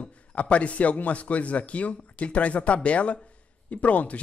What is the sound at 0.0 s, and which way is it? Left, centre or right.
Speech, left.